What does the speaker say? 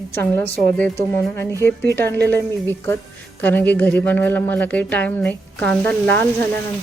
चांगला स्वाद येतो म्हणून. आणि हे पीठ आणलेलं आहे मी विकत, कारण की घरी बनवायला मला काही टाईम नाही. कांदा लाल झाल्यानंतर.